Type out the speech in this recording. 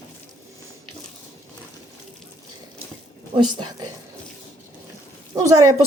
Ось так. Ну, зараз я.